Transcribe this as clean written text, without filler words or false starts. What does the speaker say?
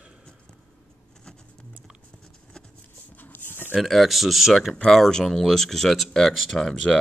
And x to the second power is on the list because that's x times